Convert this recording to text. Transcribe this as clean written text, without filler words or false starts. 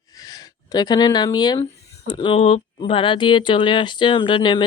তো এখানে নামিয়ে ও ভাড়া দিয়ে চলে আসছে, আমরা নেমে।